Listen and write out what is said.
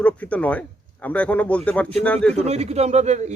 সুরক্ষিত নয়, আমরা এখনো বলতে পারছি না যে সুরক্ষিত। আমরা।